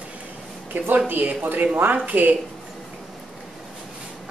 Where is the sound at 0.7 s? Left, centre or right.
Right.